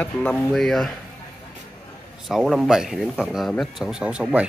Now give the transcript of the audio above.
56 57 đến khoảng mét 66 67.